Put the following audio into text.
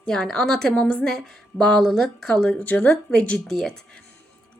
Yani ana temamız ne? Bağlılık, kalıcılık ve ciddiyet.